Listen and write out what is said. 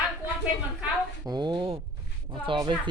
กลัวเป็นเหมือนเขา โอ้ เอาซอไป